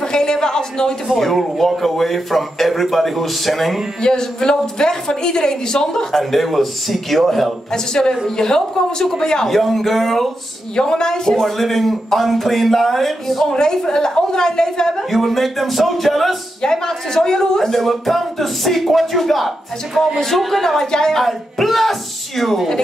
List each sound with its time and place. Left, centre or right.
0.0 s a sound: left
1.1 s speech: centre
4.0 s a woman's voice: left
6.1 s speech: centre
7.7 s a woman's voice: left
9.5 s speech: centre
10.8 s a woman's voice: left
11.4 s speech: centre
13.5 s a woman's voice: left
15.0 s speech: centre
16.6 s speech: centre
20.6 s speech: centre
21.2 s speech: centre